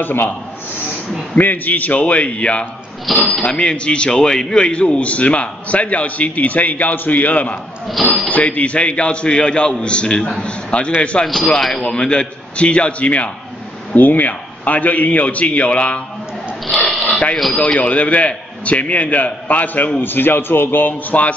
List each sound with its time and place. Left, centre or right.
0.0 s speech: left
1.4 s a man's voice: left
3.1 s speech: centre
3.4 s a man's voice: left
11.5 s a man's voice: centre
13.9 s a man's voice: left
17.0 s a sound: left
17.7 s a man's voice: left